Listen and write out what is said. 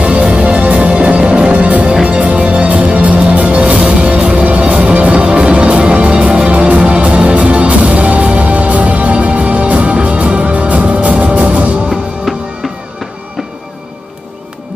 (no speech)